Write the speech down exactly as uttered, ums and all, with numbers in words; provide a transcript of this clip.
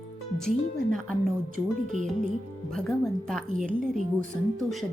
ಜೀವನ ಅನ್ನೋ ಜೋಳಿಗೆಯಲ್ಲಿ ಭಗವಂತ ಎಲ್ಲರಿಗೂ ಸಂತೋಷ.